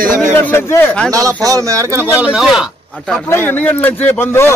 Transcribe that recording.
ఎన్ని గంటల నుంచి సప్లై ఎన్ని గంటల నుంచి బంద్?